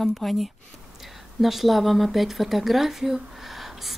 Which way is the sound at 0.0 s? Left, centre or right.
Centre.